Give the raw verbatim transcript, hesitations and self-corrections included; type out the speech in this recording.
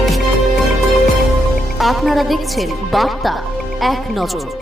আপনারা দেখছেন বার্তা এক নজর।